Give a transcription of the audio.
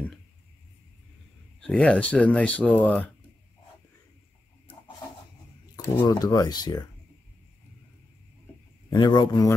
So yeah, this is a nice little cool little device here. I never opened one.